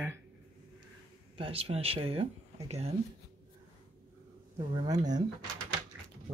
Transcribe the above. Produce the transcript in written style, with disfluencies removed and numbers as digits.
But I just want to show you again the room I'm in.